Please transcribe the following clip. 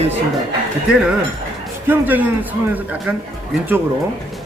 있습니다. 그때는 수평적인 선에서 약간 왼쪽으로.